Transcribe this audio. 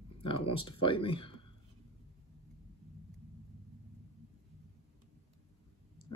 Now it wants to fight me.